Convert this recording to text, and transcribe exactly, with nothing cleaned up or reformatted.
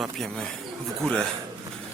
Łapiemy w górę.